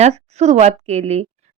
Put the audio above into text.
सुरुवात केली.